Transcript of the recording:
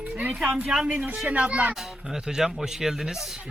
Mehmet amcam ve Nurşen ablam. Mehmet hocam hoş geldiniz.